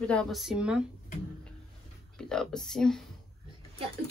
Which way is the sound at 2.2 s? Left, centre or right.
Centre.